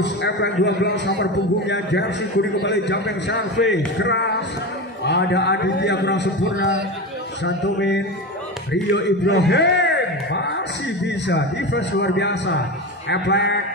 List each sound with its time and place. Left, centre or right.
0.0 s a man's voice: left